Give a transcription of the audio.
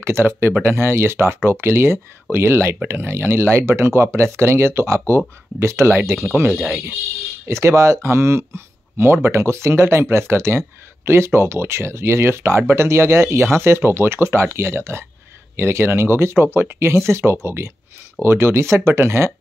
की तरफ पे बटन है, ये स्टार्ट स्टॉप के लिए, और ये लाइट बटन है, यानी लाइट बटन को आप प्रेस करेंगे तो आपको डिजिटल लाइट देखने को मिल जाएगी। इसके बाद हम मोड बटन को single time press करते हैं तो ये स्टॉप वॉच है। ये जो स्टार्ट बटन दिया गया है यहाँ से स्टॉप वॉच को स्टार्ट किया जाता है। ये देखिए रनिंग होगी स्टॉप वॉच, यहीं से स्टॉप होगी। और जो रीसेट बटन है।